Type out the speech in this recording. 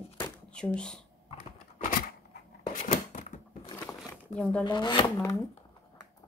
Choose. Yung dalawa naman.